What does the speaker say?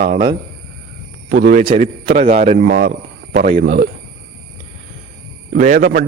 ആണ് പൊതുവെ ചരിത്രകാരന്മാർ പറയുന്നത്. വേദ.